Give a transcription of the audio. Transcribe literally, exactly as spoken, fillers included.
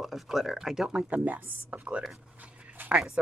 Of glitter. I don't like the mess of glitter. All right, so